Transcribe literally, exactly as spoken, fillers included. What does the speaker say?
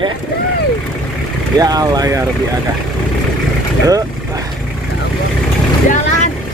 Ya Allah ya Rabbi ada. Eh. Jalan.